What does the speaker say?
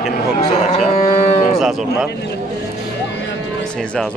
Гусалача 15 000 нарх, 13 000.